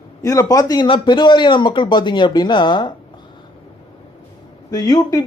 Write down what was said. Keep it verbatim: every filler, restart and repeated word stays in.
இதில் பார்த்தீங்கன்னா பெருவாரியான மக்கள் பார்த்தீங்க அப்படின்னா இந்த யூடியூப்.